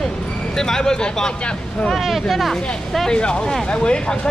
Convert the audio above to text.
这买买500。哎，对啦，对啦，来，尾扛。